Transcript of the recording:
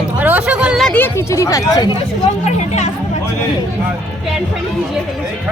রসগোল্লা দিয়ে খিচুড়ি খাচ্ছে। শুভঙ্কর হেঁটে আসতে পারছে না, প্যান্ট ফ্যান্ট ভিজিয়ে ফেলেছে।